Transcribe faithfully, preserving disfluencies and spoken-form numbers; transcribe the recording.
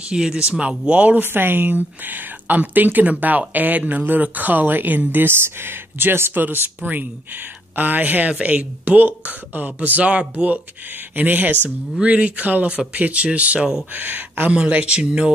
Here, this is my wall of fame. I'm thinking about adding a little color in this just for the spring. I have a book, a bazaar book, and it has some really colorful pictures. So I'm gonna let you know.